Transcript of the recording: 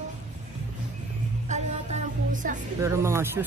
Ano ata ng pusa? Pero mga shoes.